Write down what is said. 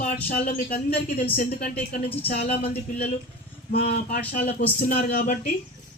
పాఠశాలలో మీకు అందరికీ తెలుసు, ఎందుకంటే ఇక్కడ నుంచి చాలామంది పిల్లలు మా పాఠశాలకు వస్తున్నారు కాబట్టి.